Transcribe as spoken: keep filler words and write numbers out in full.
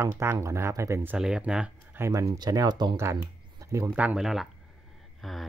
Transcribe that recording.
ตั้งตั้งก่อนนะครับ ให้เป็น slave นะ ให้มัน channel ตรงกัน อันนี้ผมตั้งไปแล้วล่ะ อ่า